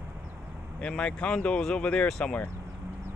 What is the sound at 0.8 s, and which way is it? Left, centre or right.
Speech, centre.